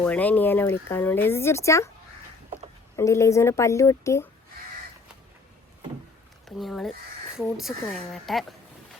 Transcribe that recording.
പോകണേ. ഇനി ഞാൻ വിളിക്കാനുണ്ട്. ഇത് ചിരിച്ചാ എന്റെ ലേസുവിന്റെ പല്ല് പൊട്ടി. അപ്പം ഞങ്ങൾ ഫ്രൂട്ട്സൊക്കെ വാങ്ങട്ടെ.